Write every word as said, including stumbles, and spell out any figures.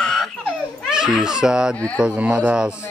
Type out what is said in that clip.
She is sad because the mother has.